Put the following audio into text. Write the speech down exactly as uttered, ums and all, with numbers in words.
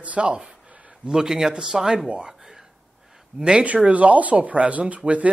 Itself, looking at the sidewalk. Nature is also present within.